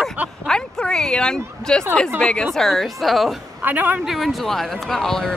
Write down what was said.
I'm 3 and I'm just as big as her, so. I know I'm due in July. That's about all I remember.